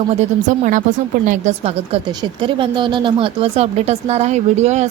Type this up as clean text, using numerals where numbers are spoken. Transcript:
मध्ये तुमचं मनापासून पुन्हा एकदा स्वागत करते. शेतकरी बांधवांना महत्त्वाचा अपडेट असणार आहे. व्हिडिओ.